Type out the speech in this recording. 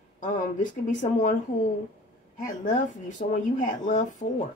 This could be someone who had love for you, someone you had love for.